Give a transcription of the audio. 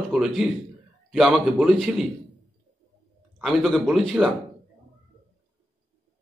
করেছিস? তুই আমাকে বলেছিলি? আমি তোকে বলেছিলাম?